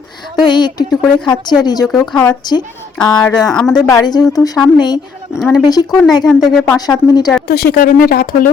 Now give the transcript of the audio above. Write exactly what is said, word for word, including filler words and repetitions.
তো এই একটু একটু করে খাচ্ছি আর রিজোকেও খাওয়াচ্ছি। আর আমাদের বাড়ি যেহেতু সামনেই, মানে বেশিক্ষণ না, এখান থেকে পাঁচ সাত মিনিট, আর তো সে কারণে রাত হলেও।